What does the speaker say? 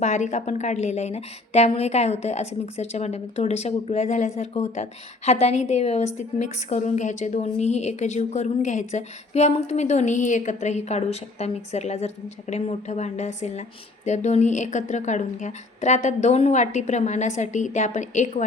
बारीक आपण काढलेलं आहे ना, त्यामुळे काय होतं, असं मिक्सरच्या भांड्यामध्ये थोड्याशा गुटुळ्या झाल्यासारखं होतात. हाताने ते व्यवस्थित मिक्स करून घ्यायचे, दोन्हीही एकजीव करून घ्यायचं किंवा मग तुम्ही दोन्हीही एकत्रही काढू शकता मिक्सरला. जर तुमच्याकडे मोठं भांडं असेल ना तर दोन्ही एकत्र काढून घ्या. तर आता 2 वाटी प्रमाणासाठी ते आपण 1 वाटी.